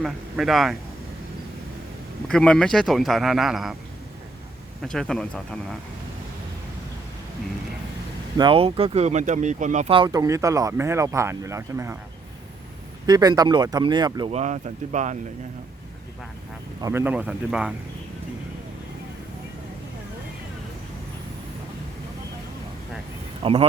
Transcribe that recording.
ไหมไม่ได้ คือมันไม่ใช่ถนนสาธารณะเหรอครับ ไม่ใช่ถนนสาธารณะ แล้วก็คือมันจะมีคนมาเฝ้าตรงนี้ตลอดไม่ให้เราผ่านอยู่แล้วใช่ไหมครับ พี่เป็นตำรวจทำเนียบหรือว่าสันติบาลอะไรเงี้ยครับ สันติบาลครับ อ๋อเป็นตำรวจสันติบาล ใช่ อ๋อมัน